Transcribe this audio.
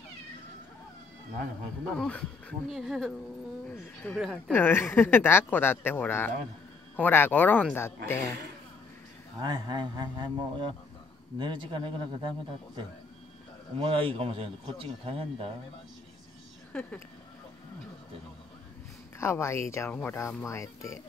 何、ほんとだ。抱っこだってほら。ほら、ゴロンだって。はいはいはいはい、もうよ。寝る時間なくなきゃダメだって。お前はいいかもしれない。こっちが大変だ。かわいいじゃん、ほら、甘えて。